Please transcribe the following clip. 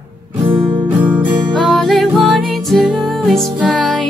All I wanna do is fly.